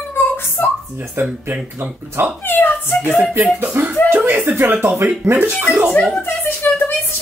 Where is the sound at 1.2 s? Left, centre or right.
Right.